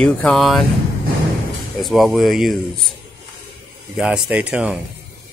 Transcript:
Yukon is what we'll use. You guys stay tuned.